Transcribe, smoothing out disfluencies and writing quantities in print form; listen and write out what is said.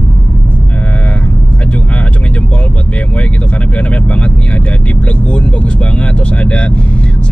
Acungin jempol buat BMW gitu, karena pilihannya banyak banget nih. Ada Deep Lagoon bagus banget, terus ada.